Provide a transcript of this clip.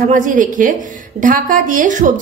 মাঝামাঝি রেখে ঢাকা দিয়ে সবজি।